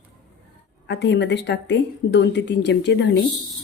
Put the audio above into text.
आता हे मध्येच टाकते 2 ते 3 चमचे धणे.